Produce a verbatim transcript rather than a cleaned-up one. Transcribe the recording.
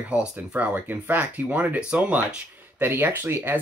Halston Frowick. In fact, he wanted it so much that he actually, as